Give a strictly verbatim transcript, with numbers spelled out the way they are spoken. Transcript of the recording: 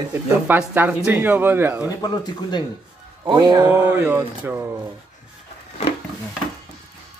Itu fast charging apa enggak? Ini perlu digunting. Oh iya. Oh, yo.